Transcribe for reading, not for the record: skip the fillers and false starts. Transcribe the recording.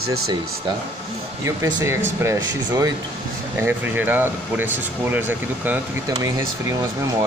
16, tá? E o PCI Express X8 é refrigerado por esses coolers aqui do canto que também resfriam as memórias.